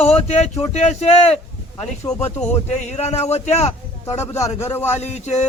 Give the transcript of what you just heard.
होते छोटेसे आणि शोभत होते हिरा नाव त्या तडफदार घरवालीचे.